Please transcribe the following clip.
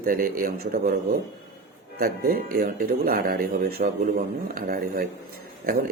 তাহলে এই অংশটা বরাবর থাকবে, এটাগুলো আড়াআড়ি হবে, সবগুলো বর্ণ আড়াআড়ি হয়। এখন।